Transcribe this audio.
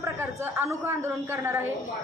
प्रकारचं अनोखं आंदोलन करणार आहे.